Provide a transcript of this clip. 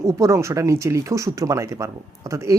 উপর অংশটা নিচে লিখেও সূত্র বানাইতে পারবো। অর্থাৎ এই